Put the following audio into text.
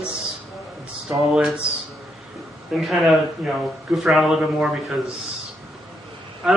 Install it, then kind of, you know, goof around a little bit more because I